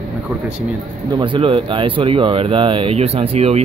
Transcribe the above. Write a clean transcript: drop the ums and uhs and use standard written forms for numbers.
Mejor crecimiento. Don Marcelo, a eso iba, ¿verdad? Ellos han sido vistos.